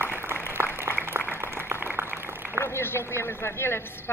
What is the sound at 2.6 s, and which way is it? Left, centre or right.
Speech, left.